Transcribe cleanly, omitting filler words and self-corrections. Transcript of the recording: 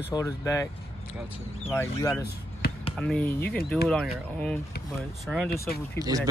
Hold us back. Gotcha. Like, you gotta, I mean, you can do it on your own, but surround yourself with people that